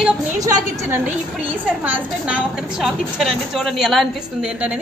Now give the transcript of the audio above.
నేను షాక్ ఇచ్చానండి, ఇప్పుడు ఈసారి మా హస్బెండ్ నా ఒక్కరికి షాక్ ఇచ్చారండి. చూడండి ఎలా అనిపిస్తుంది ఏంటనేది.